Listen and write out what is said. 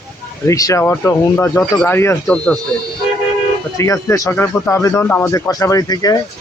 রিক্সা, auto, Honda যত গাড়ি আছে চলতেছে। তো ঠিক আছে, সরকারের প্রতি আবেদন আমাদের কসাইবাড়ি থেকে।